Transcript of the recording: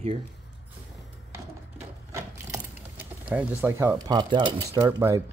Here. Kind of just like how it popped out. You start by